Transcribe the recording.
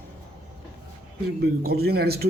কতজন অ্যারেস্ট?